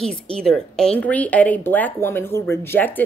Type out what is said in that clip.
He's either angry at a black woman who rejected